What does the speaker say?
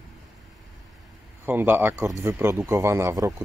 Honda Accord wyprodukowana w roku